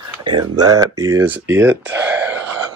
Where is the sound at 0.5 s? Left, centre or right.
Centre.